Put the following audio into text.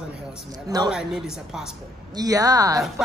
Hills, man. No. All I need is a passport. Yeah.